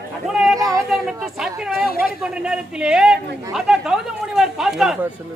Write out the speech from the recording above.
பூனையாக அவதாரம் எடுத்து சாக்கிரமாக ஓடிக்கொண்ட நேரத்திலே அந்த கௌதம முனிவர் பார்த்தார்.